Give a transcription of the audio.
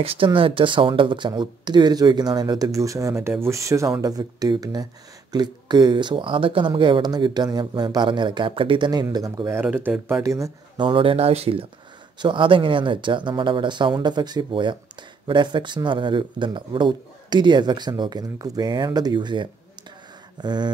Next എന്ന് വെച്ചാൽ sound effects ആണ്. ഒത്തിരി പേര് ചോദിക്കുന്നതാണ് എന്റെ അടുത്ത് വ്യൂസ്, മറ്റേ വുഷ് സൗണ്ട് എഫക്റ്റ്, പിന്നെ ക്ലിക്ക്. സോ അതൊക്കെ നമുക്ക് എവിടെ നിന്ന് കിട്ടുകയെന്ന് ഞാൻ പറഞ്ഞുതരാം. ക്യാപ്കട്ടിൽ തന്നെ ഉണ്ട്, നമുക്ക് വേറൊരു തേർഡ് പാർട്ടിയിൽ നിന്ന് ഡൗൺലോഡ് ചെയ്യേണ്ട ആവശ്യമില്ല. സോ അതെങ്ങനെയാണെന്ന് വെച്ചാൽ നമ്മുടെ ഇവിടെ സൗണ്ട് എഫക്ട്സിൽ പോയാൽ ഇവിടെ എഫക്ട്സ് എന്ന് പറഞ്ഞൊരു ഇതുണ്ടാവും. ഇവിടെ ഒത്തിരി എഫക്ട്സ് ഉണ്ട്. ഓക്കെ, നിങ്ങൾക്ക് വേണ്ടത് യൂസ് ചെയ്യാം.